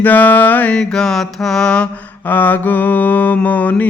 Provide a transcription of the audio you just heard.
বিদায় গাথা আগমনী।